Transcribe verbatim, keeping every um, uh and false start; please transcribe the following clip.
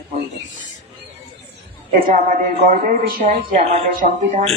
করবে। এটা আমাদের গর্বের বিষয় যে আমাদের সংবিধান।